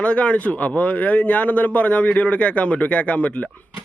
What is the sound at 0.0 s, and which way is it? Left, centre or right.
Speech, left.